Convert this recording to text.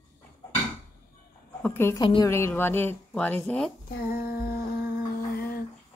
Okay, can you read what is it? The.